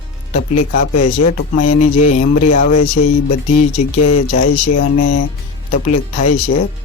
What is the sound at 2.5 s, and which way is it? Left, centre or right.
Speech, left.